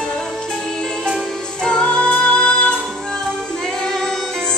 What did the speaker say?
Looking for romance.